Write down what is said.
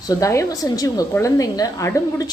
So தயவு செஞ்சு உங்கள் குழந்தைங்க அடம்பிடிச்சி.